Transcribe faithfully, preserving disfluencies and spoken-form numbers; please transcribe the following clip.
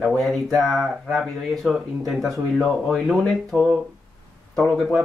La voy a editar rápido y eso, intenta subirlo hoy lunes, todo, todo lo que pueda.